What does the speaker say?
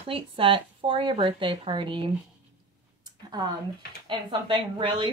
Complete set for your birthday party. And something really